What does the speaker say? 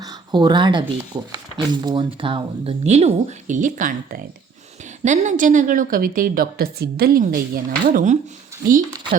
ಹೋರಾಡಬೇಕು ಎಂಬುವಂಥ ಒಂದು ನಿಲುವು ಇಲ್ಲಿ ಕಾಣ್ತಾ ಇದೆ. ನನ್ನ ಜನಗಳು ಕವಿತೆ ಡಾಕ್ಟರ್ ಸಿದ್ಧಲಿಂಗಯ್ಯನವರು ಈ.